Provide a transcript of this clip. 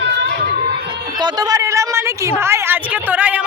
কতবার এলাম মানে কি ভাই, আজকে তোরাই।